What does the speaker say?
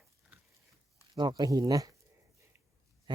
ลอกกับหินนะ